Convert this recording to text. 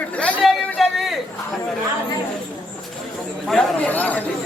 நன்றியாகிவிட்டது.